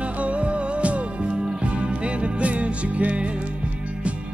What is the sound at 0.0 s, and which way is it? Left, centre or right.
Music, right.